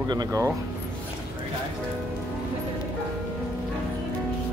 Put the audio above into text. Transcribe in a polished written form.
We're gonna go.